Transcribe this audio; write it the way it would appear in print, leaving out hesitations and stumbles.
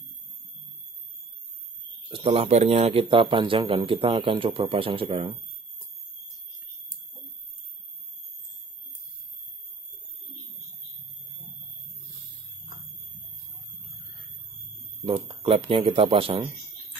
Setelah pernya kita panjangkan, kita akan coba pasang sekarang. Untuk klepnya kita pasang.